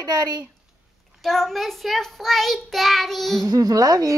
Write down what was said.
Daddy. Don't miss your flight, Daddy. Love you.